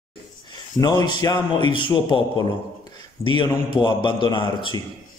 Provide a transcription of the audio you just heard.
Noi siamo il suo popolo. Dio non può abbandonarci.